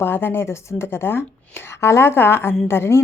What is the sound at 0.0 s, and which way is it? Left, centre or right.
A woman's voice, left.